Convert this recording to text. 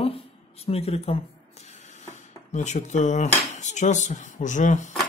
С микриком. Значит, сейчас уже